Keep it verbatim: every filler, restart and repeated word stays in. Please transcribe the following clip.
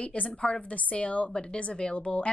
It isn't part of the sale, but it is available.